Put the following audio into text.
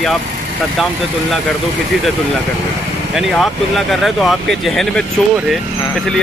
आप सद्दाम से तुलना कर दो, किसी से तुलना कर दो, यानी आप तुलना कर रहे हो तो आपके जहन में चोर है, इसलिए।